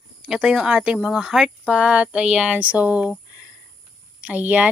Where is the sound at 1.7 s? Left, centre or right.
Centre.